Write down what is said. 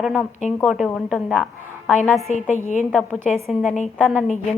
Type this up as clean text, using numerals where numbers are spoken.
దారుణం ఇంకోటి ఉంటుందా? అయినా సీత ఏం తప్పు చేసిందని తనని?